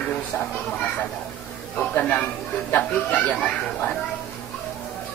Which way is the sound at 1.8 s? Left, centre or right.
Centre.